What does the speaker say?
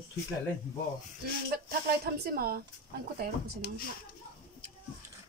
Thik lai le bo. Thaklai tham si ma. Ang kutai rao se nang na.